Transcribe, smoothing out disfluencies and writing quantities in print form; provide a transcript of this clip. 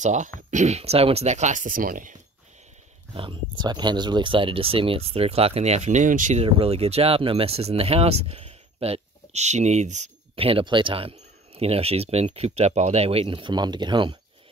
Saw. So I went to that class this morning. So my Panda's really excited to see me. It's 3 o'clock in the afternoon. She did a really good job. No messes in the house, but she needs panda playtime. You know, she's been cooped up all day waiting for mom to get home.